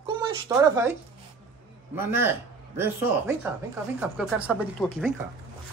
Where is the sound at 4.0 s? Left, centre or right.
Centre.